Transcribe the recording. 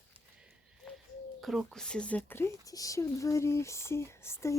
Крокуси закриті ще в дворі всі стоять.